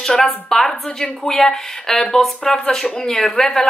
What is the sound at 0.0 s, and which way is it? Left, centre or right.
A woman's voice, centre.